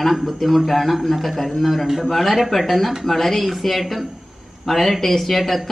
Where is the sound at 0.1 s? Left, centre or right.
Centre.